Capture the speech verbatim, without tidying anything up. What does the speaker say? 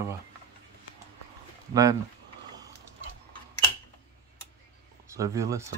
Then, so if you listen.